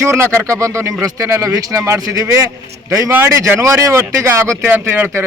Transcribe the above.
ಇವ್ರನ್ನ ಕರ್ಕೊಬಂದು ನಿಮ್ಮ ರಸ್ತೆನೆಲ್ಲ ವೀಕ್ಷಣೆ ಮಾಡಿಸಿದೀವಿ, ದಯಮಾಡಿ ಜನವರಿ ಹೊತ್ತಿಗೆ ಆಗುತ್ತೆ ಅಂತ ಹೇಳ್ತಾರೆ.